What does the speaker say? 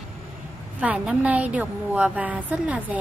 Vải năm nay được mùa và rất là rẻ.